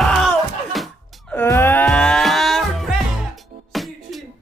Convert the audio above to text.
Ah!